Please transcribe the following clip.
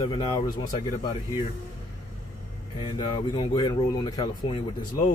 7 hours once I get up out of here. And we're gonna go ahead and roll on to California with this load.